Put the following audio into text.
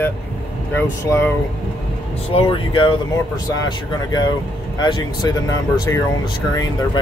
Go slow. The slower you go, the more precise you're going to go. As you can see the numbers here on the screen, they're